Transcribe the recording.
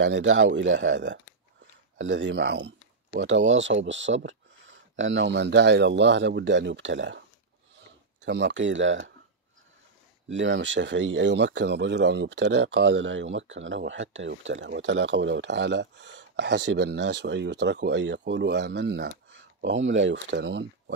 يعني دعوا إلى هذا الذي معهم، وتواصوا بالصبر، لأنه من دعا إلى الله لابد أن يبتلى، كما قيل للإمام الشافعي: أيمكن الرجل أم يبتلى؟ قال: لا يمكن له حتى يبتلى. وتلا قوله تعالى: أحسب الناس أن يتركوا أن يقولوا آمنا وهم لا يفتنون.